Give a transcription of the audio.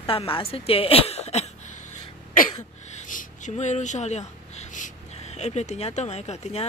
Tas mav xwb ces tsis muaj ib lub zog li os. Ib pliag tus nyab tuaj mas kom tus nyab.